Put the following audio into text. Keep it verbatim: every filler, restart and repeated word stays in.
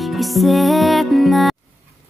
You set my